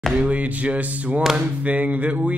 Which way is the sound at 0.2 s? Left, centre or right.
Right.